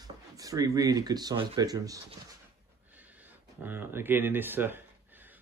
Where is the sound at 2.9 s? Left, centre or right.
Centre.